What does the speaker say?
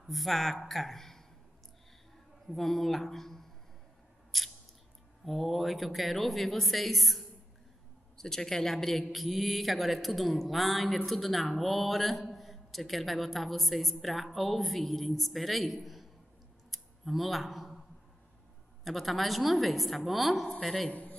Vaca. Vamos lá. Oi, que eu quero ouvir vocês. Deixa a tia Kelly abrir aqui, que agora é tudo online, é tudo na hora. A tia Kelly vai botar vocês para ouvirem. Espera aí. Vamos lá. Vai botar mais de uma vez, tá bom? Espera aí.